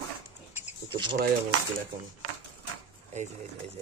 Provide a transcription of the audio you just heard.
তো ধরাই মুশকিল এখন। এই যে এই যে এই যে।